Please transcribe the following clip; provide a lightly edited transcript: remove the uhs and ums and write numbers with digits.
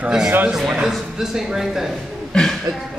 This ain't right then.